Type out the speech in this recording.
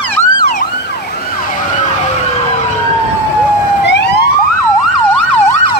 (no speech)